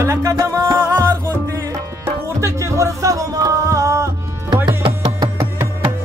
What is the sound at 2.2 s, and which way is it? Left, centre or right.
Music, right.